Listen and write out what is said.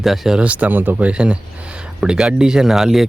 છે રસ્તામાં તો ભાઈ છે ને આપણી ગાડી છે ને હાલી.